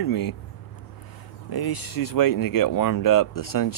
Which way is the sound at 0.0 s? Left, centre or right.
Left.